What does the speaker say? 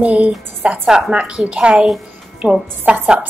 Me to set up MAC UK, or to set up